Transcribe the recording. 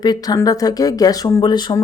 পেট ঠান্ডা থাকে, গ্যাস অম্বলের সমস্যা।